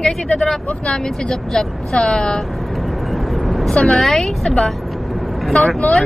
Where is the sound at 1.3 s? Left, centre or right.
Centre.